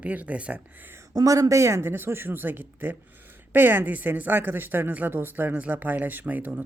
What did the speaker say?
Bir desen. Umarım beğendiniz, hoşunuza gitti. Beğendiyseniz arkadaşlarınızla, dostlarınızla paylaşmayı da unutmayın.